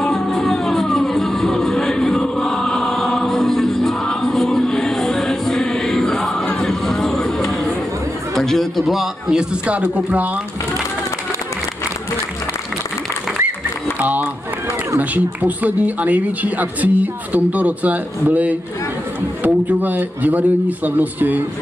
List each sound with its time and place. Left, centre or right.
0.0 s music: centre
6.7 s a sound: centre
8.4 s a man's voice: centre
13.9 s speech: right